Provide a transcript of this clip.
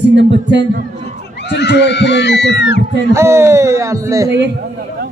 Number 10. Chingjaroi Khullen jersey number 10. Hey, alle.